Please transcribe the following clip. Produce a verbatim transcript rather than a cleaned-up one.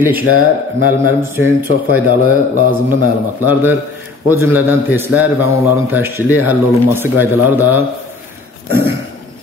Biliklər müəllimlərimiz üçün çox faydalı, lazımlı məlumatlardır. O cümlədən testlər və onların təşkili, həll olunması qaydaları da.